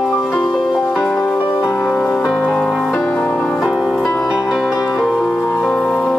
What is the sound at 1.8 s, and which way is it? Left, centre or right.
Music, centre.